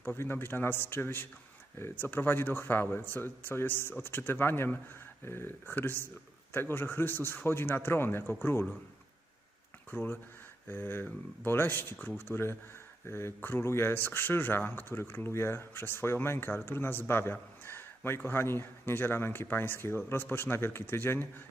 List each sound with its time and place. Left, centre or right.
0.2 s speech: left
9.9 s speech: left
17.3 s a sound: left
18.2 s speech: left